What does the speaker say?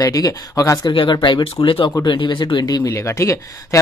है, ठीक है। और खास करके अगर प्राइवेट स्कूल है तो आपको 20 में से 20 मिलेगा, ठीक है।